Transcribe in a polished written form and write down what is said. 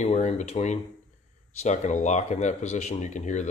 Anywhere in between. It's not going to lock in that position. You can hear